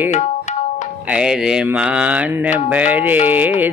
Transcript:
अरमान भरे।